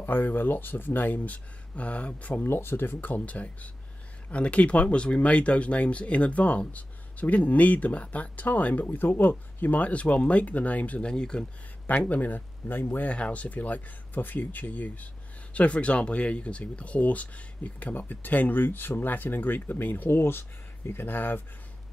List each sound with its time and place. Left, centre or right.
0.0 s speech: left
2.4 s speech: left; by 11.4 s centre
11.9 s speech: left
13.1 s speech: left